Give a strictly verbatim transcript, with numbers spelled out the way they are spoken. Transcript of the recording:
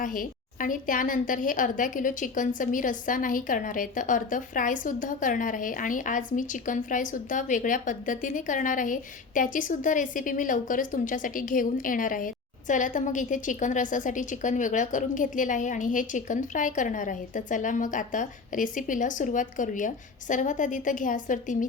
आहे. आणि त्यानंतर हे अर्धा किलो चिकनचं मी रस्सा नाही करणार आहे, तर अर्ध फ्रायसुद्धा करणार आहे. आणि आज मी चिकन फ्रायसुद्धा वेगळ्या पद्धतीने करणार आहे, त्याचीसुद्धा रेसिपी मी लवकरच तुमच्यासाठी घेऊन येणार आहे. चला तर मग इथे चिकन रस्सासाठी चिकन वेगळं करून घेतलेलं आहे आणि हे चिकन फ्राय करणार आहे. तर चला मग आता रेसिपीला सुरुवात करूया. सर्वात आधी तर गॅसवरती मी